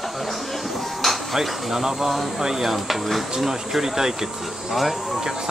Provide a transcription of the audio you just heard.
はい、7番アイアンとウェッジの飛距離対決。はい。お客さ